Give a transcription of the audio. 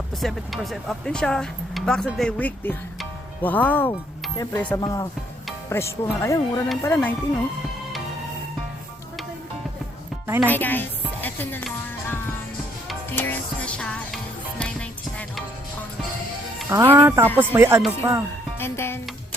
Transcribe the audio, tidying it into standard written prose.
Up to 70% off din siya. Boxing Day week deal. Wow! Siyempre, sa mga presyo. Ayan, mura na rin pala, 19, oh. 9.99. Hi guys, eto na lang. Clearance na siya is 9.99 only. Ah, tapos may ano pa. And then,